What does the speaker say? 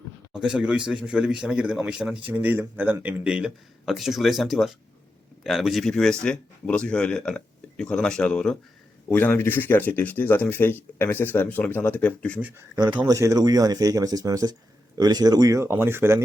Arkadaşlar, Euro USD'de şimdi şöyle bir işleme girdim ama işlemden hiç emin değilim. Neden emin değilim? Arkadaşlar, şurada SMT var. Yani bu GBP USD burası şöyle hani yukarıdan aşağı doğru. O yüzden hani bir düşüş gerçekleşti. Zaten bir fake MSS vermiş. Sonra bir tane daha tepe yapıp düşmüş. Yani tam da şeylere uyuyor hani fake MSS, MSS. Öyle şeylere uyuyor. Ama hani şüphelendiğim